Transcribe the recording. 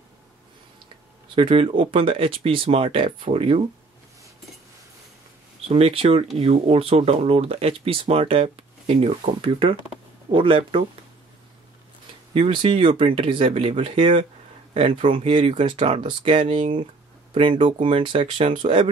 So it will open the HP Smart app for you. So make sure you also download the HP Smart app in your computer or laptop. You will see your printer is available here, and from here you can start the scanning, print document section. So